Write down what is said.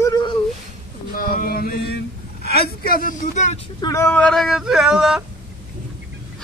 আজকে আছে দুধের শিশুটা মারা গেছে আল্লাহ।